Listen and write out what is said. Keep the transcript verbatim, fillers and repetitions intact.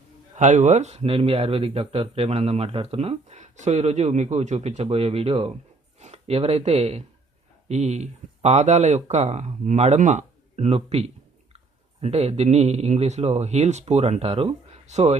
Hi viewers, నేను మీ ayurvedic doctor Premanandam మాట్లాడుతున్నా. So ఈరోజు మీకు చూపించబోయే వీడియో, ఎవరైతే ఈ పాదాల యొక్క మడమ నొప్పి, అంటే దీన్ని ఇంగ్లీష్లో హీల్ స్పూర్ అంటారు. సో.